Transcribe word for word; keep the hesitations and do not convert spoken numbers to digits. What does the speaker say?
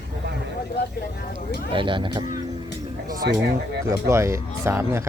ไปแล้วนะครับ สูงเกือบร้อยสามนะครับ